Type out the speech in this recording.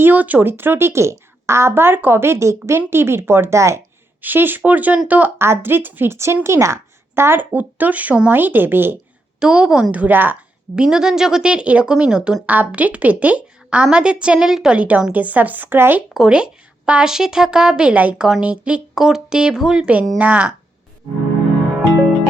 প্রিয় চরিত্রটিকে আবার কবে দেখবেন টিভির পর্দায়? শেষ পর্যন্ত আদৃত ফিরছেন কি না তার উত্তর সময়ই দেবে। তো বন্ধুরা, বিনোদন জগতের এরকমই নতুন আপডেট পেতে আমাদের চ্যানেল টলিটাউনকে সাবস্ক্রাইব করে পাশে থাকা বেল আইকনে ক্লিক করতে ভুলবেন না।